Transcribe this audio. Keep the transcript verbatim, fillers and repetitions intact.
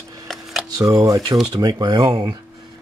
So I chose to make my own.